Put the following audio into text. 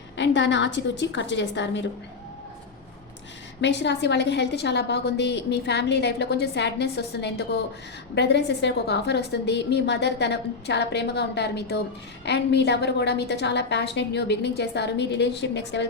And దాన్ని ఆచితూచి ఖర్చు చేస్తారు మీరు. మేషరాశి వాళ్ళకి హెల్త్ చాలా బాగుంది. మీ ఫ్యామిలీ లైఫ్లో కొంచెం సాడ్నెస్ వస్తుంది ఎందుకో. బ్రదర్ అండ్ సిస్టర్కి ఒక ఆఫర్ వస్తుంది. మీ మదర్ తన చాలా ప్రేమగా ఉంటారు మీతో. And me lover కూడా మీతో చాలా passionate new beginning చేస్తారు. మీ relationship next level.